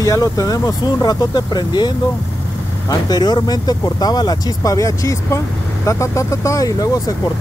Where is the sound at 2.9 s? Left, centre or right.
Centre.